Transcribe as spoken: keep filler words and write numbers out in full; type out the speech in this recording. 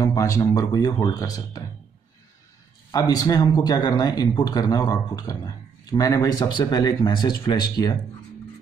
पाँच नंबर को ये होल्ड कर सकता है। अब इसमें हमको क्या करना है, इनपुट करना है और आउटपुट करना है। तो मैंने भाई सबसे पहले एक मैसेज फ्लैश किया।